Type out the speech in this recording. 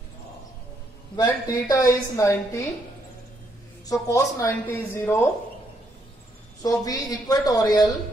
When theta is 90, so cos 90 is 0. So V equatorial.